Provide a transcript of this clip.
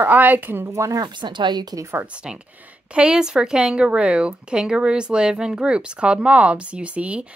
I can 100% tell you kitty farts stink. K is for kangaroo. Kangaroos live in groups called mobs, you see.